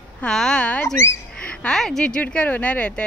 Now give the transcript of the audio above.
हाँ जी हाँ, झुट झुट का रोना रहता है।